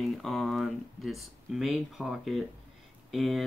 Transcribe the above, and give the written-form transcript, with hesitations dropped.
On this main pocket, and